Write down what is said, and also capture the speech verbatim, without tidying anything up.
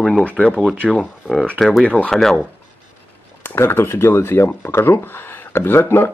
Упомянул, что я получил, что я выиграл халяву. Как это все делается, я вам покажу. Обязательно.